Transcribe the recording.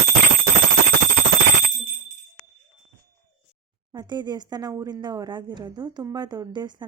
ಮತ್ತು ಈ ದೇವಸ್ಥಾನ ಊರಿಂದ ಹೊರಗಿರೋದು, ತುಂಬ ದೊಡ್ಡ ದೇವಸ್ಥಾನ.